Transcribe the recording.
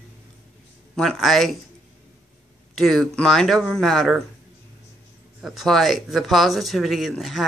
When I do mind over matter, apply the positivity and the